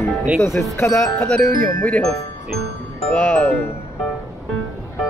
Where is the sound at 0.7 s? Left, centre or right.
Left.